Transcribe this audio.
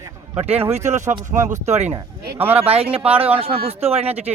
বা ট্রেন হয়েছিল সব সময় বুঝতে পারি না। আমরা বাইক নিয়ে পার হয়ে অনেক সময় বুঝতেও পারি না যে।